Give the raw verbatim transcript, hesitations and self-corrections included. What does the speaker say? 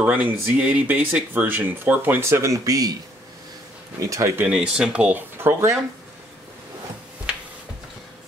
Running Z eighty BASIC version four point seven B. Let me type in a simple program.